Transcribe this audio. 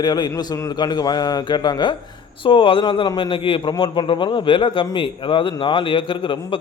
ஏரியாவில் இன்வெஸ்ட்மெண்ட்டுக்காண்டி கேட்டாங்க. ஸோ அதனால தான் நம்ம இன்றைக்கி ப்ரொமோட் பண்ணுற பாருங்க. விலை கம்மி, அதாவது 4 ஏக்கருக்கு ரொம்ப.